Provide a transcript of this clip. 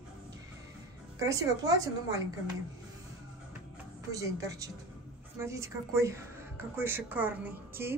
Красивое платье, но маленькое мне. Пузень торчит. Смотрите, какой шикарный кейп.